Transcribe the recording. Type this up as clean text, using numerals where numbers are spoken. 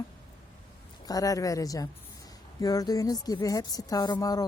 Karar vereceğim. Gördüğünüz gibi hepsi tarumar.